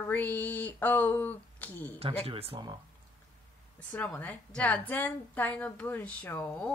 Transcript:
Karaoke. Time to do it slow mo. スローもね。じゃあ、全体の文章。